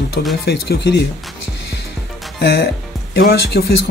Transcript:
Todo o efeito que eu queria. Eu acho que eu fiz com